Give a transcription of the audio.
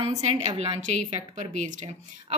And avalanche effect पर based है। अब।